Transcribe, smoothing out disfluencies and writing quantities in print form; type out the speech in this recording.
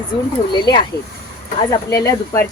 भिजवून ठेवलेले आहेत. आज आपल्याला दुपारच्या.